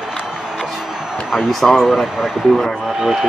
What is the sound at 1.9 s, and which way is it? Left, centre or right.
Speech, centre.